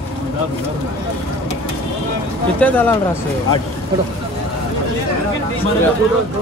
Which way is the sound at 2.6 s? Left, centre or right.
Centre.